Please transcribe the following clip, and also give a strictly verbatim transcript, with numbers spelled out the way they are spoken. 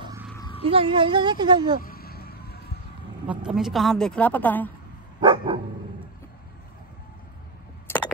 इधर इधर इधर देख, इधर इधर। बदतमीज कहाँ देख रहा पता नहीं।